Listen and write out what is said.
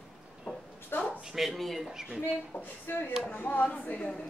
Что? Шмель. Шмель. Шмель. Все верно, молодцы.